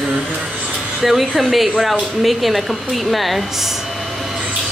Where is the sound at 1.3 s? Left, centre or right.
Centre.